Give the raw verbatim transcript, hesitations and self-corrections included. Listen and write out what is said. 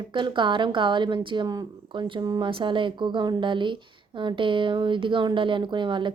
మిరపకాయలు కారం కావాలి, మంచిగా కొంచెం మసాలా ఎక్కువగా ఉండాలి, అంటే ఇదిగా ఉండాలి అనుకునే వాళ్ళకి.